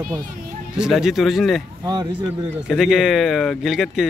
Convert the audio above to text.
पास। Shilajit original है? हाँ, original मिलेगा। कहते कि गिलगित के।